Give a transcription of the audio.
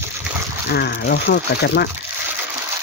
แล้วเฮาก็จะมา